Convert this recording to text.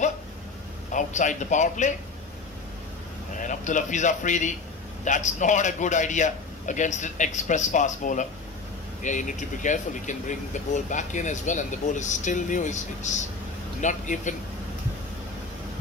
Outside the power play. And Abdul Hafiz Afridi, that's not a good idea against an express fast bowler. Yeah, you need to be careful. You can bring the ball back in as well, and the ball is still new. It's not even.